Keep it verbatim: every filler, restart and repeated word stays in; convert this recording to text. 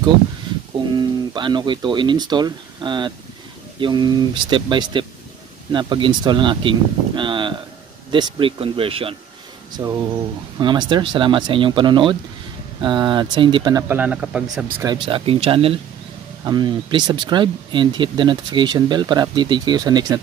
Ko kung paano ko ito in-install at yung step by step na pag-install ng aking uh, disc brake conversion. So mga master, salamat sa inyong panonood. At sa hindi pa na pala nakapag-subscribe sa aking channel, um, please subscribe and hit the notification bell para updated kayo sa next na.